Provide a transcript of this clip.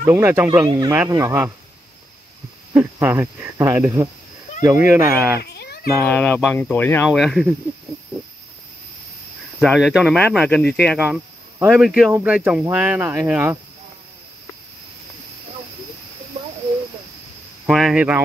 Đúng là trong rừng mát không Ngọc ha? Hai đứa giống như là bằng tuổi nhau vậy. Sao vậy, trong này mát mà cần gì che con. Ơi bên kia hôm nay trồng hoa lại hả? Hoa hay rau?